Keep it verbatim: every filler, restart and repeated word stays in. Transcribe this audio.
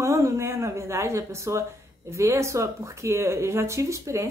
Ano, né? Na verdade, a pessoa vê a sua... Porque eu já tive experiência.